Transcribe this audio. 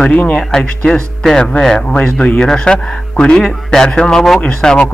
Aktorinį Aikštės TV vaizdo įrašą, kurį perfilmavau iš savo.